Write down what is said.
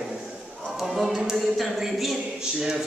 Po, po, 12 13 vjet. She have.